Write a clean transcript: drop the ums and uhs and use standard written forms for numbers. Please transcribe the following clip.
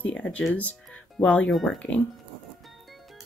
The edges while you're working.